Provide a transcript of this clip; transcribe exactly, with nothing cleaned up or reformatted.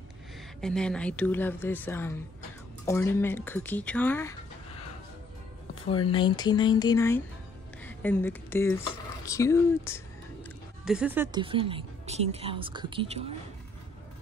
And then I do love this um ornament cookie jar for nineteen ninety-nine. And look at this, cute. This is a different like pink house cookie jar.